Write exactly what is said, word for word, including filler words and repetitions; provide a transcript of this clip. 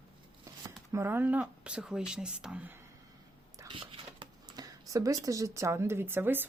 Морально-психологічний стан. Так. Особисте життя. Ну, дивіться, ви.